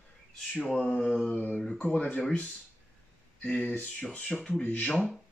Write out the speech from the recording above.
Sur le coronavirus et sur surtout les gens.